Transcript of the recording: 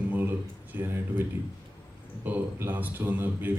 സിനിമകൾ ചെയ്യാനായിട്ട് പറ്റി. ഇപ്പോൾ ലാസ്റ്റ് വന്ന് ബേബി.